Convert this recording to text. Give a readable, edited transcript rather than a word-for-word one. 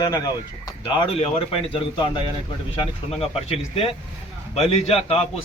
కావచ్చు, దాడులు ఎవరిపైన జరుగుతూ ఉన్నాయి అనేటువంటి విషయాన్ని క్షుణ్ణంగా పరిశీలిస్తే బలిజ కాపు.